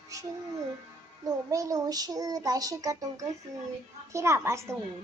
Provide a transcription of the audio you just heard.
ชื่อ หนูไม่รู้ชื่อแต่ชื่อการ์ตูนก็คือที่ดาบอสูร